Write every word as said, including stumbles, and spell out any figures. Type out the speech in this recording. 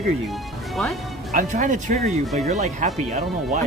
Trigger you. What? I'm trying to trigger you, but you're like happy. I don't know why.